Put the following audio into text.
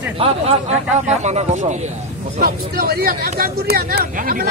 Up, up, up, up, up, mana kosong. Kosong. Stop, still, Rian, jangan Rian,.